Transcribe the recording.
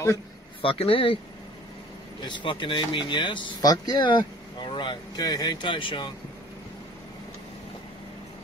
Fucking A. Does fucking A mean yes? Fuck yeah. All right. Okay, hang tight, Sean.